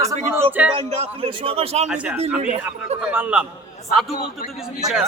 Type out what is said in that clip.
মনে হচ্ছে। আচ্ছা, আমি আপনার কথা মানলাম, জাদু বলতে তো কিছু বিষয় আছে।